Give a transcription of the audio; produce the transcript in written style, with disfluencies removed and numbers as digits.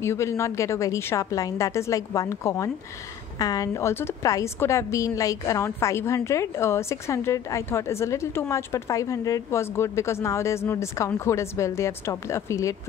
You will not get a very sharp line. That is like one con. And also the price could have been like around 500, 600 I thought is a little too much, but 500 was good because now there's no discount code as well. They have stopped the affiliate.